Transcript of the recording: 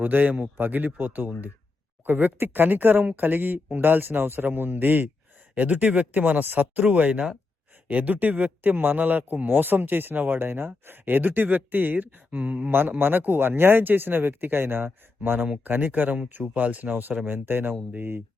హృదయము పగిలిపోతూ ఉంది. ఒక వ్యక్తి కనికరం కలిగి ఉండాల్సిన అవసరం ఉంది. ఎదుటి వ్యక్తి మన శత్రువైనా, ఎదుటి వ్యక్తి మనలకు మోసం చేసిన వాడైనా, ఎదుటి వ్యక్తి మనకు అన్యాయం చేసిన వ్యక్తికైనా మనము కనికరం చూపాల్సిన అవసరం ఎంతైనా ఉంది.